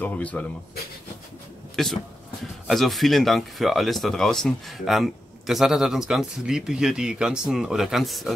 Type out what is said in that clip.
Doch, wie es weitermachen. Ist so. Also vielen Dank für alles da draußen. Ja. Der Sadat hat uns ganz lieb hier die ganzen, oder ganz